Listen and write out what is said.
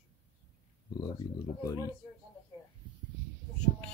Love you, little buddy. What is your agenda here? So